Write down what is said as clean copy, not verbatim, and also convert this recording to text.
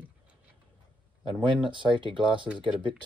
And when safety glasses get a bit